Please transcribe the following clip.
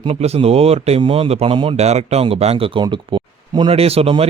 Plus இந்த over டைமும் அந்த பணமும் டேரெக்டாக அவங்க பேங்க் அக்கௌண்ட்டுக்கு போகும். முன்னாடியே சொன்ன மாதிரி.